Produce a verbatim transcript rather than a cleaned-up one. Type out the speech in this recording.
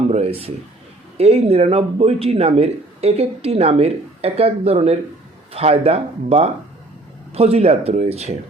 রয়েছে। এই নিরানব্বইটি নামের এক একটি নামের এক এক ধরনের ফায়দা বা ফজিলাত রয়েছে।